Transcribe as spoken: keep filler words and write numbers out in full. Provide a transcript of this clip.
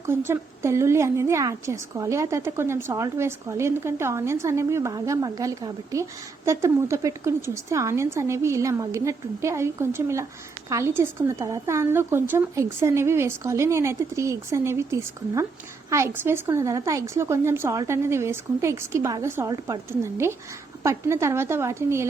కొంచెం తెల్లుల్లి అనేది యాడ్ చేసుకోవాలి. ఆ తర్వాత కొంచెం సాల్ట్ వేసుకోవాలి, ఎందుకంటే ఆనియన్స్ అనేవి బాగా మగ్గాలి కాబట్టి. తర్వాత మూత పెట్టుకుని చూస్తే ఆనియన్స్ అనేవి ఇలా మగ్గినట్టుంటే అవి కొంచెం ఇలా ఖాళీ చేసుకున్న తర్వాత అందులో కొంచెం ఎగ్స్ అనేవి వేసుకోవాలి. నేనైతే త్రీ ఎగ్స్ అనేవి తీసుకున్నాను. ఆ ఎగ్స్ వేసుకున్న తర్వాత ఆ ఎగ్స్లో కొంచెం సాల్ట్ అనేది వేసుకుంటే ఎగ్స్కి బాగా సాల్ట్ పడుతుందండి. పట్టిన తర్వాత వాటిని ఇలా.